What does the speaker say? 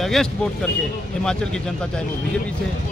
Against vote करके हिमाचल की जनता, चाहे वो बीजेपी से।